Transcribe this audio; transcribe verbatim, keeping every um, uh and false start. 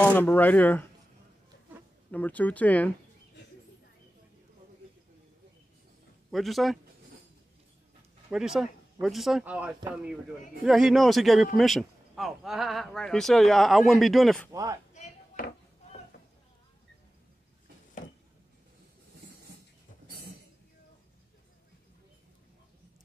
Number right here. Number two ten. What'd you say? What'd you say? What'd you say? Oh, I was telling you you were doing a YouTube video. Yeah, he knows. He gave me permission. Oh, right on. He said, I, I wouldn't be doing it. What?